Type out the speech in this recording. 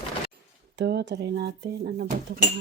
Ito, try natin. Ano ba ito mga